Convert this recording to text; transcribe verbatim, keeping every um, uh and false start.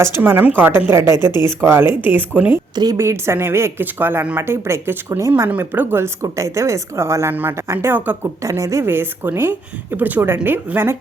First మనం cotton thread అయితే తీసుకోవాలి. తీసుకుని త్రీ బీడ్స్ అనేవి ఎక్కించుకోవాలన్నమాట. ఇప్పుడు ఎక్కించుకుని మనం ఇప్పుడు గొలుసు కుట్టు అయితే వేసుకోవాలన్నమాట. అంటే ఒక కుట్టు అనేది వేసుకుని ఇప్పుడు చూడండి, వెనక్కి.